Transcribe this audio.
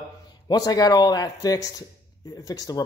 Once I got all that fixed, fixed the